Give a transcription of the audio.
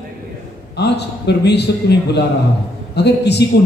आज परमेश्वर तुम्हें बुला रहा है। अगर किसी को।